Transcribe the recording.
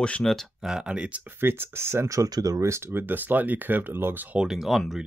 Proportionate, and it fits central to the wrist with the slightly curved lugs holding on really.